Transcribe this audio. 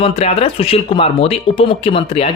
ಆದರೆ ಸುಶೀಲ್ ಕುಮಾರ್ ಮೋದಿ ಉಪಮುಖ್ಯಮಂತ್ರಿಯಾಗಿ.